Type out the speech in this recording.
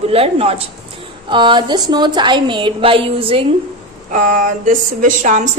Notch. This notes I made by using this Vishram's